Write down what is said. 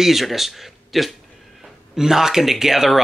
These are just knocking together.